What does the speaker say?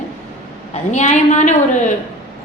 அது நியாயமான ஒரு.